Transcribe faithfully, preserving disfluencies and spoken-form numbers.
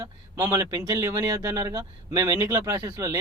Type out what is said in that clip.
మమ్మల్ని పింఛన్లు ఇవ్వనియద్దన్నారుగా, మేము ఎన్నికల ప్రాసెస్లో.